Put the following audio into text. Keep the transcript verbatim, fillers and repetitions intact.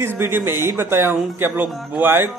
इस वीडियो में यही बताया हूँ कि आप लोग बुआई।